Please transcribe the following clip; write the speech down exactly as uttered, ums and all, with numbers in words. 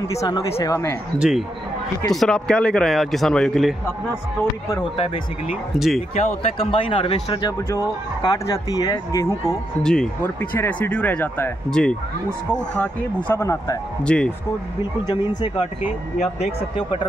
किसानों की सेवा में है। जी। ठीक है। तो सर आप क्या लेकर आए हैं आज किसान भाइयों के लिए? अपना स्टोर रीपर होता है बेसिकली। जी। ये क्या होता है, कंबाइन हार्वेस्टर जब जो काट जाती है गेहूं को जी और पीछे रेसिड्यू रह जाता है जी, उसको उठा के भूसा बनाता है जी। उसको बिल्कुल जमीन से काट के, ये आप देख सकते हो कटर।